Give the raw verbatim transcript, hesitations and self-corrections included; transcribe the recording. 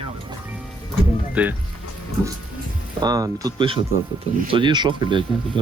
Де? А, ну тут пише, та, та, та. Ну, тоді що, блядь, ну.